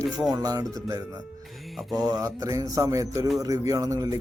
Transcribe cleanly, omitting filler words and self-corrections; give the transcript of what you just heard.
ഒരു ഫോണിലാണ് എടുത്തിട്ടുണ്ടായിരുന്നത്. അപ്പോൾ അത്രയും സമയത്തൊരു റിവ്യൂ ആണ് നിങ്ങളിലേക്ക്.